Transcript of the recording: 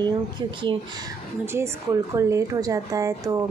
हूँ क्योंकि मुझे स्कूल को लेट हो जाता है। तो।